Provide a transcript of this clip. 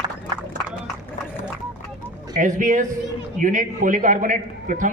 SBS unit polycarbonate प्रथम।